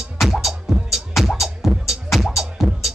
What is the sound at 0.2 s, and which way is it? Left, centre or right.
Music, centre.